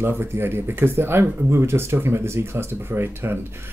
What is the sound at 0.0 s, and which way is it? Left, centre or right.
Speech, right.